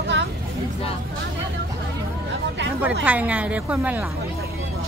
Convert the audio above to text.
มันบ่ได้ถ่ายง่ายเลย คนมันหลาย